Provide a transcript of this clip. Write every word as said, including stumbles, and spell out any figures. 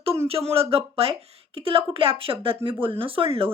तुमच्यामुळं गप्प आहे की तिला कुठल्या अपशब्दात मी बोलणं सोडलं होतं.